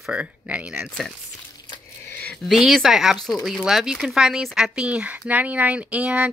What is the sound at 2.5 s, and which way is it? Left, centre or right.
Speech, centre.